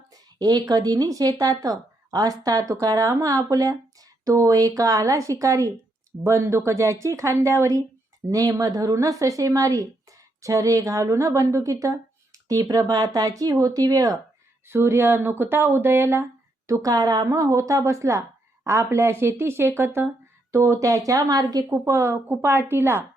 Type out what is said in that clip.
एक दिनी शेतात असता तुकाराम आपुल्या, तो एक आला शिकारी, बंदूक ज्याची खांद्यावरी, नेम धरून ससे मारी, छरे घालून बंदुकीत. ती प्रभाताची होती वेळ, सूर्य नुकता उदयला, तुकाराम होता बसला आपल्या शेती शेकत. तो त्याच्या मार्गे कुपाटीला.